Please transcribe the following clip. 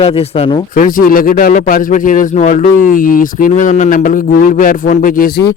తీస్తాను. ఫ్రెండ్స్, ఈ లక్కీ డ్రాలో పార్టిసిపేట్ చేయాల్సిన వాళ్ళు ఈ స్క్రీన్ మీద ఉన్న నెంబర్కి Google pay are PhonePe చేసి.